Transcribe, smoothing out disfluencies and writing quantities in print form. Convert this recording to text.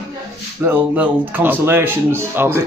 Little consolations.